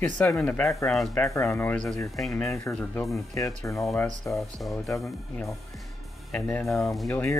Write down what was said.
You can set them in the background as background noise as you're painting miniatures or building kits or and all that stuff. So it doesn't, you know. And then you'll hear.